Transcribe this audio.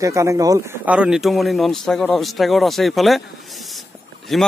Connect নহ'ল আৰু নিতুমণি নন ষ্ট্ৰাইকত আৰু ষ্ট্ৰাইকত আছে এইফালে। হিমা।